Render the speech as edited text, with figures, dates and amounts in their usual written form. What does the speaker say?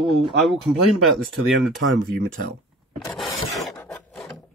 I will complain about this till the end of time with you, Mattel.